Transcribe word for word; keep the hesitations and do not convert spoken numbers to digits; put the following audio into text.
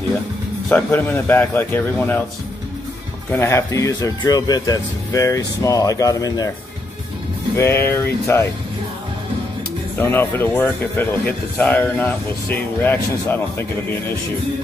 So I put them in the back like everyone else. Gonna have to use a drill bit that's very small. I got them in there very tight. Don't know if it'll work, if it'll hit the tire or not. We'll see reactions. I don't think it'll be an issue.